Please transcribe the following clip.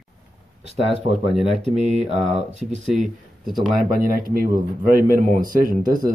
Status post bunionectomy. As you can see, there's a lamb bunionectomy with very minimal incision. This